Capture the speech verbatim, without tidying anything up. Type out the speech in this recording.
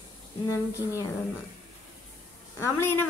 നമുക്കിനി അതൊന്ന് നമ്മളിങ്ങനെ.